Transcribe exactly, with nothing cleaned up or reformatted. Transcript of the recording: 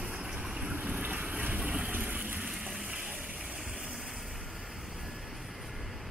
(no speech)